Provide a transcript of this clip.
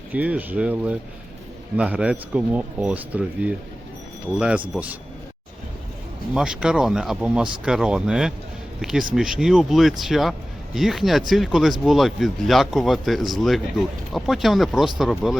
Які жили на грецькому острові Лесбос. Машкарони або маскарони, такі смішні обличчя. Їхня ціль колись була відлякувати злих духів, а потім вони просто робили.